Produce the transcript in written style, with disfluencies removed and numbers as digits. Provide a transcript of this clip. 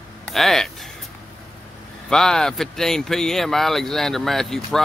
At 5:15 p.m., Alexander Matthew.